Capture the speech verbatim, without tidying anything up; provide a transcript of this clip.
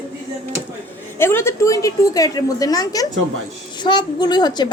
এগুলো তো twenty two ক্যারেটের মধ্যে না আঙ্কেল? সব বাইশ। সবগুলোই হচ্ছে।